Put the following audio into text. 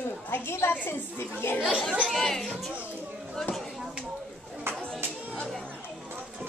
I give up since the beginning. Okay. Okay.